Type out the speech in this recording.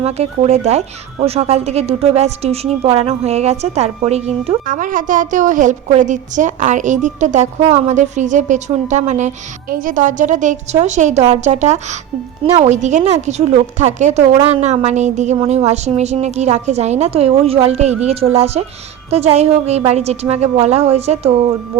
আমাকে করে দেয়। ও সকাল থেকে দুটো ব্যাচ টিউশনি পড়ানো হয়ে গেছে, তারপরে কিন্তু আমার হাতে হাতে ও হেল্প করে দিচ্ছে। আর এই দিকটা দেখো, আমাদের ফ্রিজের পেছনটা, মানে এই যে দরজাটা দেখছো, সেই দরজাটা না ওইদিকে না কিছু লোক থাকে, তো ওরা না মানে এইদিকে মনে হয় ওয়াশিং মেশিন না কি রাখে জানি না, তো ওই জলটা এইদিকে চলে আসে। তো যাই হোক, এই বাড়ির জেঠিমাকে বলা হয়েছে, তো।